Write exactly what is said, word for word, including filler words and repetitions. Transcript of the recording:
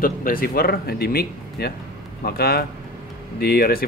Receiver di mic ya, maka di receiver.